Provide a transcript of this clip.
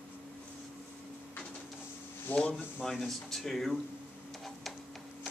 1 minus 2.